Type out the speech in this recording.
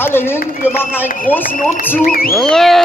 Alle hin, wir machen einen großen Umzug.